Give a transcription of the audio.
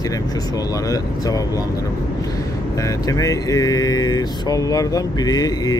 İstəyirəm ki, sualları cavablandırım. Demək, suallardan biri.